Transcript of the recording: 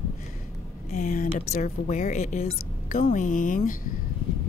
And observe where it is going.